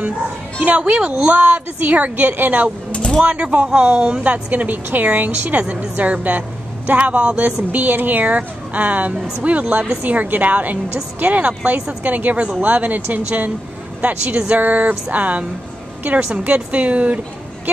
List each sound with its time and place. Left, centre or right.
0.6 s a woman's voice: right
0.9 s a woman's voice: centre
1.3 s a woman's voice: right
2.9 s a sound: left
3.3 s a woman's voice: right
4.2 s a woman's voice: right
7.7 s a woman's voice: right
14.0 s a woman's voice: centre
14.6 s a woman's voice: right
16.4 s a woman's voice: right